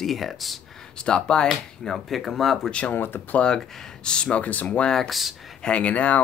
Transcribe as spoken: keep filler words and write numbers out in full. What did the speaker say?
Hits. Stop by, you know, pick them up. We're chilling with the plug, smoking some wax, hanging out.